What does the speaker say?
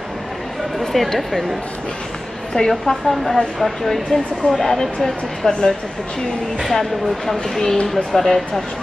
Is there a difference? So your Parfum has got your intense accord added to it. It's got notes of patchouli, sandalwood, tonka bean. It's got a touch